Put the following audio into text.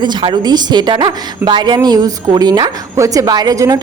ঝাড়ু দিই, সেটা না বাইরে আমি ইউজ করি না, হচ্ছে বাইরের জন্য।